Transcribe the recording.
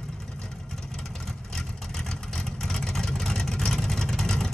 (no speech)